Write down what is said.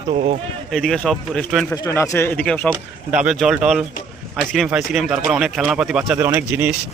তো এইদিকে সব রেস্টুরেন্ট ফেস্টুরেন্ট আছে, এদিকে সব ডাবের জল টল, আইসক্রিম ফাইসক্রিম, তারপরে অনেক খেলনাপাতি, বাচ্চাদের অনেক জিনিস।